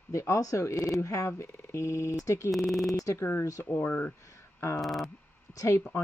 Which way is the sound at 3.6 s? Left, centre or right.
Left.